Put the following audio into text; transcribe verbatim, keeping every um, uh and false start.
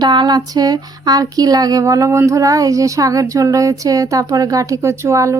ডাল আছে, আর কি লাগে বলো বন্ধুরা? এই যে শাকের ঝোল রয়েছে, তারপরে গাঠি কচু, আলু।